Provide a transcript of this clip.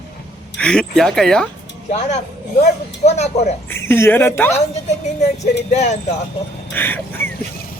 ಯಾಕಯ್ಯ? ಶಾನ ನೋಡ್ಬಿಟ್ಟು ಫೋನ್ ಹಾಕೋರೆ. ಏನಂತ? ಅವನ ಜೊತೆ ನೀನ್ ಹೆಂಗ್ ಸೇರಿದ್ದೆ ಅಂತ.